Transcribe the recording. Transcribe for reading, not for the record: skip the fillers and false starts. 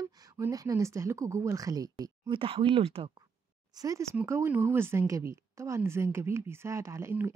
وإن إحنا نستهلكه جوه الخلية وتحويله لطاقة. سادس مكون وهو الزنجبيل. طبعا الزنجبيل بيساعد على إنه.